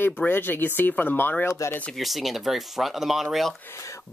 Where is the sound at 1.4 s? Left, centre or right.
Left.